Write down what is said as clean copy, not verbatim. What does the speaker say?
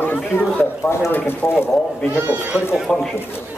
Computers have primary control of all the vehicle's critical functions.